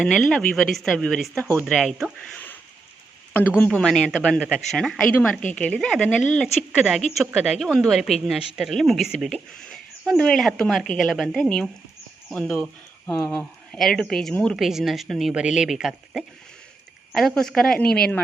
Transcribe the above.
ಅದನ್ನೆಲ್ಲ ವಿವರಿಸ್ತಾ ವಿವರಿಸ್ತಾ ಹೋದರೆ ಆಯಿತು. ಒಂದು ಗುಂಪು ಮನೆ ಅಂತ ಬಂದ ತಕ್ಷಣ 5 ಮಾರ್ಕಿಗೆ ಕೇಳಿದರೆ ಅದನ್ನೆಲ್ಲ ಚಿಕ್ಕದಾಗಿ ಚೊಕ್ಕದಾಗಿ 1.5 ಪೇಜ್ನಷ್ಟರಲ್ಲಿ ಮುಗಿಸಿಬಿಡಿ. ಒಂದು ವೇಳೆ 10 ಮಾರ್ಕಿಗೆಲ್ಲ ಬಂದರೆ ನೀವು ಒಂದು 2 ಪೇಜ್ 3 ಪೇಜ್ನಷ್ಟು ನೀವು ಬರೀಲೇಬೇಕಾಗ್ತದೆ. ಅದಕ್ಕೋಸ್ಕರ ನೀವೇನು.